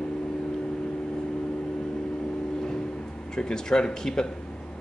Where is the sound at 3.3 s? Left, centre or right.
Centre.